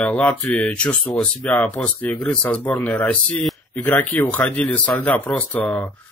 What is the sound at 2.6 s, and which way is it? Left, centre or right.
Speech, left.